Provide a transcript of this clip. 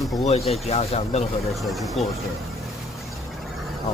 不会再加上任何的水去过水。好。